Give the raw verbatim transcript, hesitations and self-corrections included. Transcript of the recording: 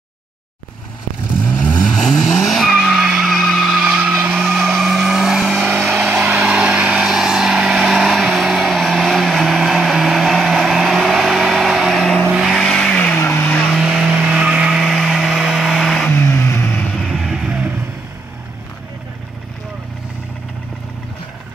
(no speech)